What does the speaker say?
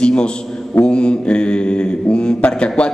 Hicimos un parque acuático.